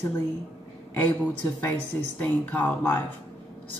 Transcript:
Able to face this thing called life.